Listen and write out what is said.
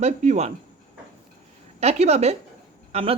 By P1। একইভাবে আমরা।